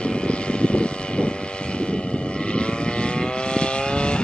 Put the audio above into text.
(no speech)